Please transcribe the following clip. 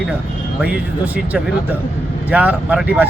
भैय्यूजी जोशींच्या विरुद्ध ज्या मराठी भाषा.